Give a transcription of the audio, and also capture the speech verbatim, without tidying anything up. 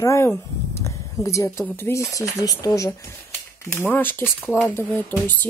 Где-то, вот видите, здесь тоже бумажки складываю. То есть.